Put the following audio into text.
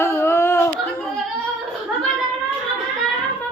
ও।